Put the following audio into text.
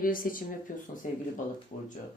Bir seçim yapıyorsun sevgili balık burcu.